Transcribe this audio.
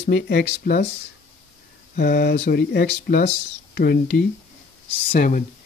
इसमें x plus 27।